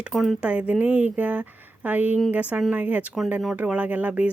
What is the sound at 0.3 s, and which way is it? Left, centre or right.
Speech, right.